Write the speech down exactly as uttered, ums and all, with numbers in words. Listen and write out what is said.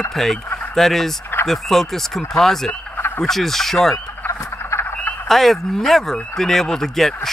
JPEG, that is the Phocus Composite, which is sharp. I have never been able to get